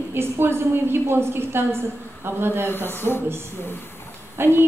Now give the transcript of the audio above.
Используемые в японских танцах, обладают особой силой. Они